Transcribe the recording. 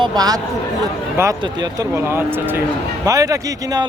72 72 73 বলা। আচ্ছা ঠিক আছে ভাই, এটা কি কিনা?